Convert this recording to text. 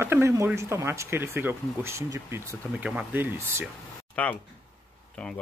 Até mesmo molho de tomate, que ele fica com um gostinho de pizza também, que é uma delícia. Tá? Então agora.